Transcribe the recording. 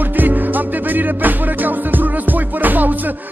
Ei. Am devenit rebel fără cauză într-un război fără pauză.